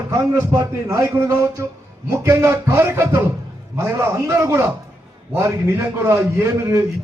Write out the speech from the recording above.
Congress party నాయకులు కావచ్చు, ముఖ్యంగా కార్యకర్తలు, మహిళ అందరూ కూడా వారికి నిజం కూడా ఏమి.